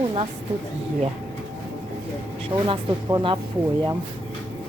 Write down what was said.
У нас тут є? Що у нас тут по напоям?